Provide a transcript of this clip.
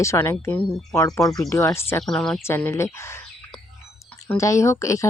বেশ অনেকদিন পর পর ভিডিও আসছে এখন আমার চ্যানেলে। যাই হোক, এখানে।